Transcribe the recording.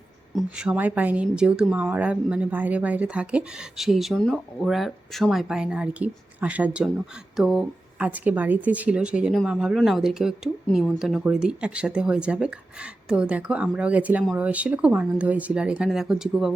সময় পায়নি, যেহেতু মামারা মানে বাইরে বাইরে থাকে, সেই জন্য ওরা সময় পায় না আর কি আসার জন্য। তো আজকে বাড়িতে ছিল, সেই জন্য মা ভাবলো না ওদেরকেও একটু নিমন্ত্রণ করে দিই, একসাথে হয়ে যাবে। তো দেখো আমরাও গেছিলাম, ওরাও এসেছিলো, খুব আনন্দ হয়েছিল। আর এখানে দেখো জিকুবাবু।